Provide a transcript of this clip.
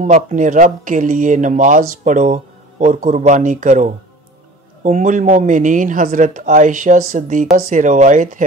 अपने रब के लिए नमाज पढ़ो और कुर्बानी करो। उम्मुल मोमिनीन हज़रत आयशा सिद्दीक़ा से रवायत है।